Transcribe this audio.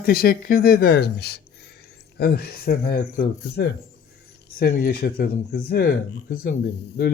Teşekkür de edermiş. Ah, sen hayatta ol kızım. Seni yaşatalım kızım. Kızım benim. Böyle.